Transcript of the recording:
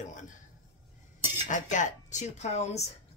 I've got 2 pounds.